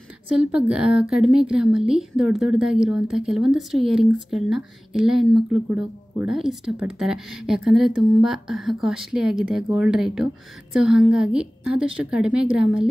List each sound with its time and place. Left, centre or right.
0.4 s a woman's voice: centre